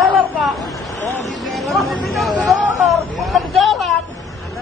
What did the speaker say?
Dealer, Pak. Oh, di dealer, Posisinya di dealer, bukan di jalan.